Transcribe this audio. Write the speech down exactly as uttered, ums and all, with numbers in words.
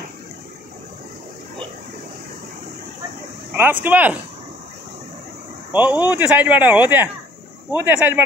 राजकुमार हो, ऊ त्यो साइडबाट हो, त्यहाँ ऊ त्यहाँ साइडबाट।